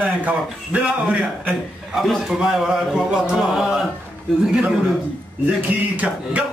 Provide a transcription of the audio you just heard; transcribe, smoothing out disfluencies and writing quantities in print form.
Kabar bilaaba waryaa. Ama tumaya waraa kuwa waa tumaa. Zakika gal.